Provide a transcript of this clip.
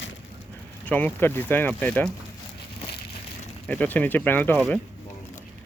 চমৎকার ডিজাইন আপনি এটা। এটা হচ্ছে নিচে প্যানেলটা হবে।